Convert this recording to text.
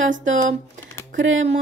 Această cremă.